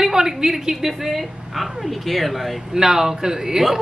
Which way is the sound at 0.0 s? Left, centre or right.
Centre.